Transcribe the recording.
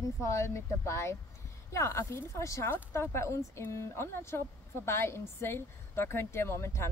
Fall mit dabei. Ja, auf jeden Fall schaut da bei uns im Online-Shop vorbei, im Sale. Da könnt ihr momentan